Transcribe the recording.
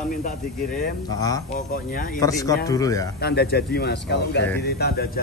Minta dikirim, pokoknya intinya first code dulu ya. Tanda jadi, Mas. Kalau nggak di tanda.